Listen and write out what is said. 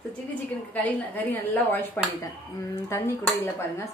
So chilli சிக்கனுக்கு கறி நல்லா வாஷ் பண்ணிட்டேன். தண்ணி கூட இல்லை பாருங்கள்.